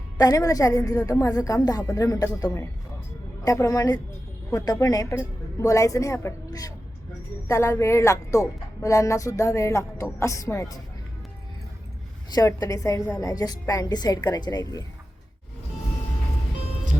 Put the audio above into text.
त्याने मला चॅलेंज दिलं होतं, माझं काम 10-15 मिनटात होतं म्हणे. त्याप्रमाणे होतं पण आहे, पण बोलायचं नाही आपण. त्याला वेळ लागतो, मुलांनासुद्धा वेळ लागतो असंच म्हणायचं. शर्ट तर डिसाईड झाला आहे, just pant decide करायची राहिली आहे.